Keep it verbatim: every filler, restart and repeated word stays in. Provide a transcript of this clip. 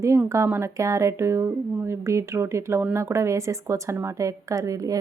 ఇంకా మన carrot, beetroot ఇట్లా ఉన్నా కూడా వేసేసుకోవచ్చు అనమాట ఎగ్ కర్రీ.